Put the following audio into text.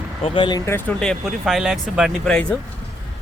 ఒకవేళ ఇంట్రెస్ట్ ఉంటే ఎప్పుడు. 5 ల్యాక్స్ బండి ప్రైస్.